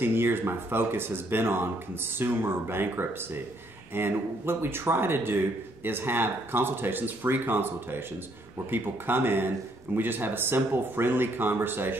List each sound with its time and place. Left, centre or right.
0.0 s speech: right